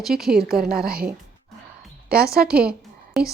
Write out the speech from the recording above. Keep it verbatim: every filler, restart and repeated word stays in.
खीर करणार आहे. त्यासाठी.